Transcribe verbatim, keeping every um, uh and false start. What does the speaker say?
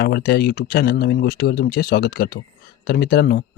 आवडत्या YouTube channel नवीन गोष्टीवर तुमचे स्वागत करतो. तर मित्रांनो.